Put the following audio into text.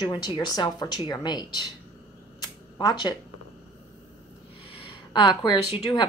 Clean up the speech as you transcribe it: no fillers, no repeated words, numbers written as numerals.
Doing to yourself or to your mate. Watch it. Aquarius, you do have